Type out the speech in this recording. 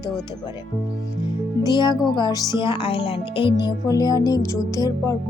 হতে পারে। Diego Garcia island এই নেপোলিয়নিক যুদ্ধের পর।